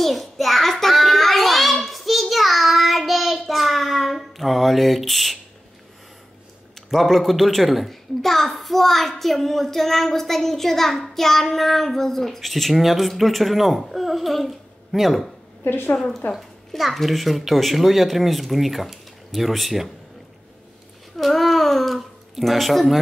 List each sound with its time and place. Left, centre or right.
0.0 s child singing: centre
6.9 s a child's voice: centre
15.6 s a woman's voice: left
16.3 s a child's voice: centre
21.2 s speech: centre